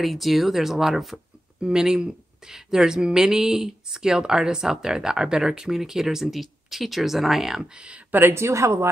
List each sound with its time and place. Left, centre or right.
0.0 s speech: centre
7.7 s speech: right
8.1 s speech: right
8.4 s speech: right